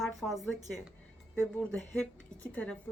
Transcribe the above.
Fazla ki ve burada hep iki tarafın.